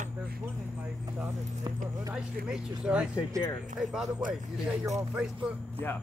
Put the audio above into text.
There's one in my daughter's neighborhood. Nice to meet you, sir. Take care. Hey, by the way, you say you're on Facebook? Yeah.